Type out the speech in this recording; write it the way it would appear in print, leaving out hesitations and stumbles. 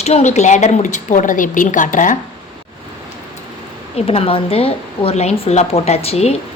உங்களுக்கு லேடர் முடிச்சு போடுறது எப்படின்னு காட்டுறேன். இப்போ நம்ம வந்து ஒரு லைன் ஃபுல்லாக போட்டாச்சு.